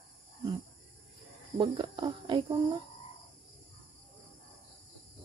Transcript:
Baga ah, ay ko na.